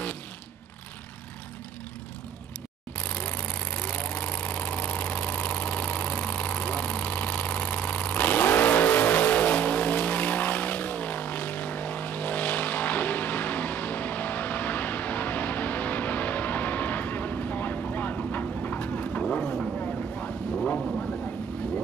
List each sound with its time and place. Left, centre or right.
3.0 s engine: left
19.8 s vehicle: left